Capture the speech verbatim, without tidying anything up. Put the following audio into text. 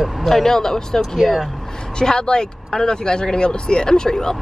The, I know, that was so cute. Yeah. She had like, I don't know if you guys are gonna be able to see it. I'm sure you will.